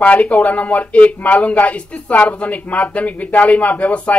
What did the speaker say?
पालिका वडा नम्बर 1 मालुङ्गा स्थित सार्वजनिक माध्यमिक विद्यालयमा व्यवसाय।